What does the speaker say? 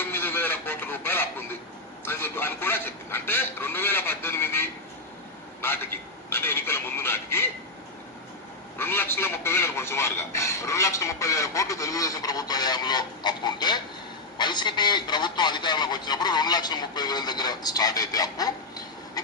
9,000 కోట్ల రూపాయలు అప్పు ఉంది అని కూడా చెప్పింది. అంటే 2018 నాటికి, అంటే ఎన్నికల ముందు నాటికి 2,30,000 అనుకోండి, సుమారుగా 2,30,000 కోట్లు తెలుగుదేశం ప్రభుత్వ హయాంలో అప్పు ఉంటే, వైసీపీ ప్రభుత్వం అధికారంలోకి వచ్చినప్పుడు 2,30,000 దగ్గర స్టార్ట్ అయితే అప్పు.